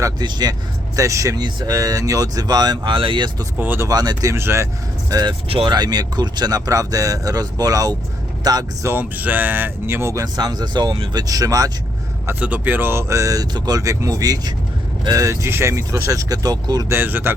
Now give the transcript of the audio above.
Praktycznie też się nic nie odzywałem, ale jest to spowodowane tym, że wczoraj mnie, kurczę, naprawdę rozbolał tak ząb, że nie mogłem sam ze sobą wytrzymać, a co dopiero cokolwiek mówić. Dzisiaj mi troszeczkę to, kurde, że tak